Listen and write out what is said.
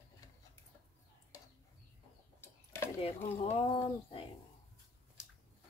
ปลาแดกหอมๆ ใส่